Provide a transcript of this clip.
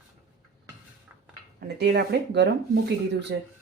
અને તેલ આપણે ગરમ મૂકી દીધું છે.